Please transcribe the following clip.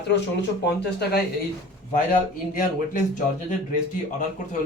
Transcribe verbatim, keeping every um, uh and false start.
মাত্র ষোলোশো পঞ্চাশ টাকায় এই viral Indian weightless জর্জেটের ড্রেসটি অর্ডার করতে হলে।